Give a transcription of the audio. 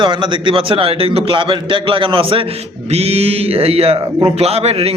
হয় না, দেখতে পাচ্ছেন। আর এটা কিন্তু ক্লাবের ট্যাগ লাগানো আছে, কোনো ক্লাবের রিং।